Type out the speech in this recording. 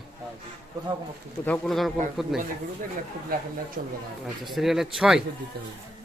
হ্যাঁ, কোথাও কোনো খুঁত। কোথাও কোনো ধরনের কোনো খুঁত নেই। কুরবানির গরু তো এগুলা খুঁত না ফেললে চলবে না। আচ্ছা, সিরিয়ালের 6। খুঁত দিতে হবে।